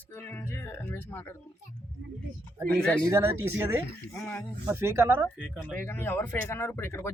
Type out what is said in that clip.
School నుంచి అన్వేష్ మాట్లాడుతున్నాను. అది నీదేనా టీసీ అది? మరి ఫేక్ అన్నారు. ఫేక్ అని ఎవరు ఫేక్ అన్నారు? ఇప్పుడు ఇక్కడికి.